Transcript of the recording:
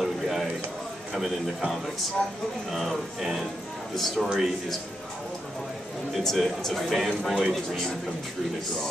Guy coming into comics, and the story is it's a fanboy dream come true to draw.